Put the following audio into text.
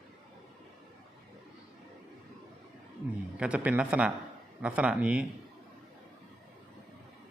นี่ก็จะเป็นลักษณะนี้